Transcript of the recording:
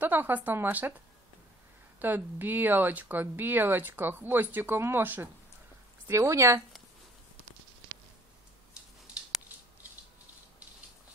Кто там хвостом машет? Это белочка, белочка, хвостиком машет. Стрелуня!